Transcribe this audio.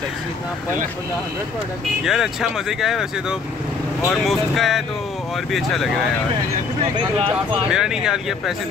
यार अच्छा मज़े का है वैसे तो, और मुफ्त का है तो और भी अच्छा लग रहा है यार। मेरा नहीं ख्याल कि अब पैसे।